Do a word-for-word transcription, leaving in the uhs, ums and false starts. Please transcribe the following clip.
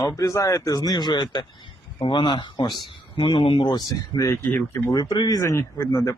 Обрізаєте, знижуєте. Вона ось в минулому році деякі гілки були прирізані, видно, де.